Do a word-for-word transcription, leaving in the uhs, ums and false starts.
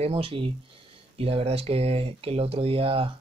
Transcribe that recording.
Y, y la verdad es que, que el otro día.